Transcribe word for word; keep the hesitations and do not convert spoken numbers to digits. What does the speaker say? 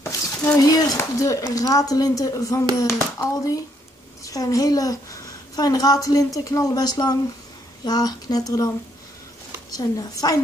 We hebben hier de ratelinten van de Aldi. Het zijn hele fijne ratelinten, knallen best lang. Ja, knetteren dan. Het zijn fijne.